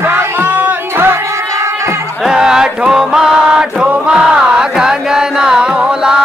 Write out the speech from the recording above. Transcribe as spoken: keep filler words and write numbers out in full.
ठोमा ठोमा गगना।